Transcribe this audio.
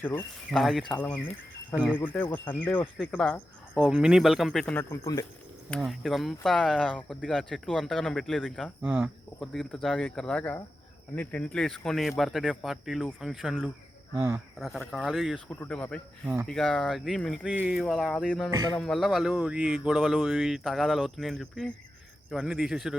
తాగి చాలా మంది. అసలు లేకుంటే ఒక సండే వస్తే ఇక్కడ ఓ మినీ బల్కంపేట ఉన్నట్టు ఉంటుండే. ఇదంతా కొద్దిగా చెట్లు అంతగానం పెట్టలేదు ఇంకా. కొద్దిగా ఇంత జాగా ఇక్కడ దాకా అన్ని టెంట్లు వేసుకొని బర్త్డే పార్టీలు, ఫంక్షన్లు రకరకాలుగా చేసుకుంటుంటే బాబాయ్. ఇక ఇది మిలిటరీ వాళ్ళ ఆధీనంలో ఉండడం వల్ల వాళ్ళు ఈ గొడవలు, ఈ తగాదాలు అవుతున్నాయి అని చెప్పి ఇవన్నీ తీసేసారు.